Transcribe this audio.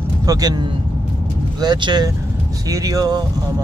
Fucking leche, cereal.